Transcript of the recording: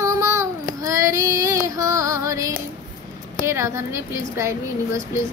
Hare Hare. Hey Radharani, please guide me, universe please.